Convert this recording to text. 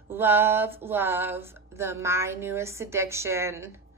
Love, love the My Newest Addiction.